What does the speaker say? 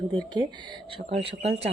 বন্ধুদেরকে সকাল সকাল।